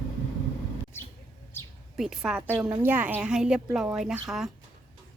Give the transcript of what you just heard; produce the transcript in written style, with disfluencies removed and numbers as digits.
ปิดฝาเติมน้ำยาแอร์ให้เรียบร้อยนะคะ